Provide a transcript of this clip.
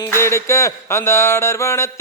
கெடுக்க அந்த அடர்வனத்தில்.